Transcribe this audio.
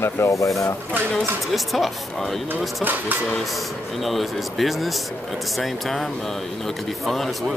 NFL by now? You know, it's tough. You know, it's tough. It's business at the same time. You know, it can be fun as well.